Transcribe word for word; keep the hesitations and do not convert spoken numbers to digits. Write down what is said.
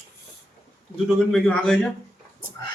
দুটো কিন্তু ম্যাগি ভাগ হয়েছে।